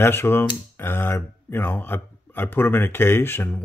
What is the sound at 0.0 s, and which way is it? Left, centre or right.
Speech, left.